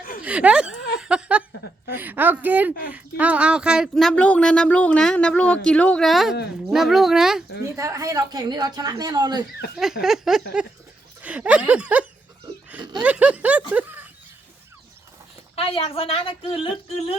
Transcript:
เอากิน เอาใครนับลูกนะ นับลูกนะ นับลูกว่ากี่ลูกนะ นับลูกนะ นี่ถ้าให้เราแข่งนี่เราชนะแน่นอนเลย ถ้าอยากชนะนะกลืนลึกกลืนลึก